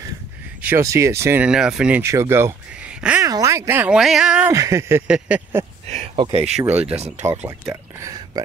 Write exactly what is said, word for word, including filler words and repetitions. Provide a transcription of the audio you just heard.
She'll see it soon enough, and then she'll go, I don't like that way. Um. Okay, she really doesn't talk like that. But